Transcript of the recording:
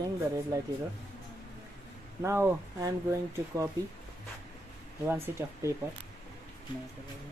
The red light error. Now I am going to copy one sheet of paper.